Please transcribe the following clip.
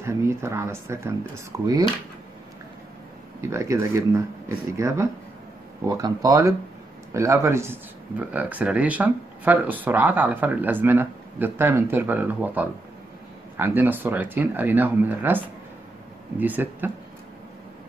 متر على ال second square. يبقى كده جبنا الإجابة. هو كان طالب ال average acceleration، فرق السرعات على فرق الأزمنة لل time interval اللي هو طالبه. عندنا السرعتين قريناهم من الرسم، دي 6.